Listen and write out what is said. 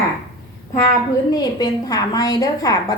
ผ้าพื้นนี่เป็นผ้าไหมเด้อค่ะ